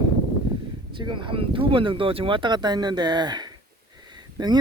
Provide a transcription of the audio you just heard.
지금 한 두 번 정도 지금 왔다 갔다 했는데.